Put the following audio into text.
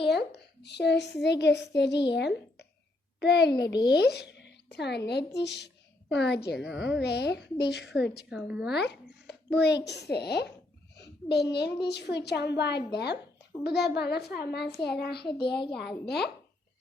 Şöyle size göstereyim. Böyle bir tane diş macunu ve diş fırçam var. Bu ikisi benim diş fırçam vardı. Bu da bana farmasiyeden hediye geldi.